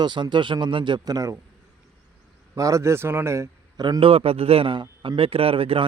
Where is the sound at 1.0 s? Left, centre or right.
Right.